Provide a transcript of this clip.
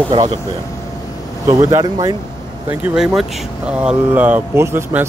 करा सकते हैं। So with that in mind, thank you very much. I'll post this message.